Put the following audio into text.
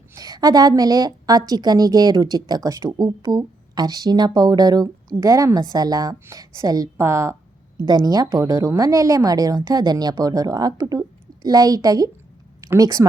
ಅದಾದಮೇಲೆ ಆ ಚಿಕನಿಗೆ ರುಚಿಗೆ ತಕ್ಕಷ್ಟು ಉಪ್ಪು, ಅರಿಶಿನ ಪೌಡರು, ಗರಂ ಮಸಾಲ, ಸ್ವಲ್ಪ ಧನಿಯಾ ಪೌಡರು, ಮನೆಯಲ್ಲೇ ಮಾಡಿರುವಂಥ ಧನಿಯಾ ಪೌಡರು ಹಾಕ್ಬಿಟ್ಟು ಲೈಟಾಗಿ ಮಿಕ್ಸ್.